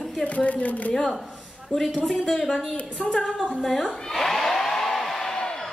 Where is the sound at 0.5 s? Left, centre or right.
Left.